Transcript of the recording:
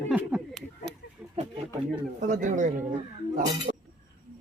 അത് അത്രയുള്ള കാര്യങ്ങൾ.